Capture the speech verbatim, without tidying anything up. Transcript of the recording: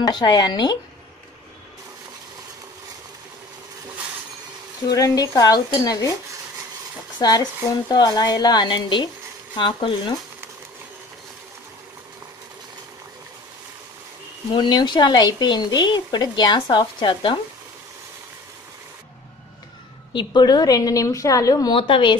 కషాయాన్ని చూడండి కాగుతున్నవి. ఒకసారి స్పూన్తో అలా ఇలా అనండి ఆకులను. మూడు నిమిషాలు అయిపోయింది. ఇప్పుడు గ్యాస్ ఆఫ్ చేద్దాం. ఇప్పుడు రెండు నిమిషాలు మూత వేసి.